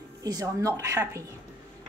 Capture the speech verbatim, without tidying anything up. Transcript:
Is I'm not happy.